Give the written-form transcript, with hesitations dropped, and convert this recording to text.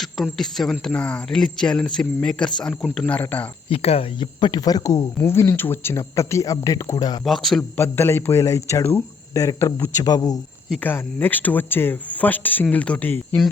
27th release చేయాలనేసి makers అనుకుంటున్నారట. ఇక ఇప్పటి వరకు మూవీ నుంచి వచ్చిన ప్రతి అప్డేట్ కూడా బాక్సులు బద్దలైపోయేలా ఇచ్చాడు డైరెక్టర్ బుచ్చిబాబు. ఇక నెక్స్ట్ వచ్చే ఫస్ట్ సింగిల్ తోటి.